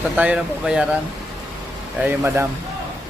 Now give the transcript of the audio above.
Tayo ng babayaran. Kay madam.